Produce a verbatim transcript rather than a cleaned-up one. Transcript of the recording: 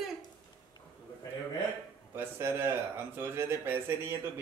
खड़े हो गए। बस सर, हम सोच रहे थे पैसे नहीं है तो।